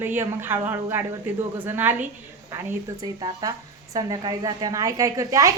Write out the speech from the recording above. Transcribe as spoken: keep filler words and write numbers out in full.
ये मग हळूहळू गाडीवरती दोघं जण आली आणि इथंच इथं आता संध्याकाळी जाते आणि आई काय करते, आई.